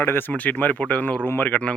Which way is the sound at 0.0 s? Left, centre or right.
Left.